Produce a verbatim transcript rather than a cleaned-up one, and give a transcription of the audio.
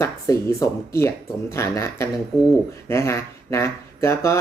ศักดิ์ศรีสมเกียรติสมฐานะกันทั้งคู่นะคะนะแล้วก็